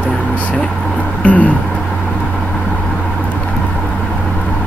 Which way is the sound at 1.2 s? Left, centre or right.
Left.